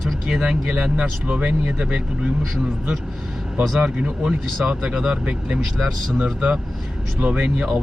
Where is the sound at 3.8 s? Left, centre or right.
Right.